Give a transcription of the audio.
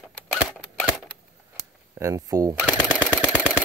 And full.